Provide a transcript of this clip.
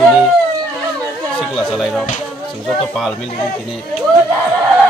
Sikla chalairok chwng joto pal miliwi tini.